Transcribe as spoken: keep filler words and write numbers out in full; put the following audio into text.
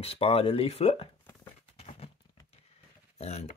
Spider leaflet. And